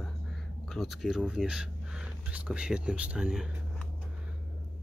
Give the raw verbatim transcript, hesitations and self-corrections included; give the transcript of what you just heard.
Klocki również. Wszystko w świetnym stanie.